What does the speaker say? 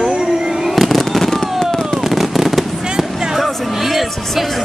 10,000 years is such a